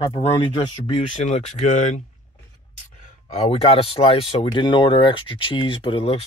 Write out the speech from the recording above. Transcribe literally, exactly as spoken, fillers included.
Pepperoni distribution looks good. Uh, we got a slice, so we didn't order extra cheese, but it looks